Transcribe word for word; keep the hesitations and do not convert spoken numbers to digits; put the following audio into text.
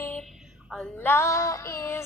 Allah is.